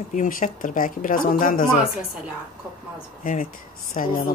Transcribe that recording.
Yumuşaktır belki biraz Ama kopmaz ondan da zor. Mesela. Kopmaz bu. Evet, salyalı.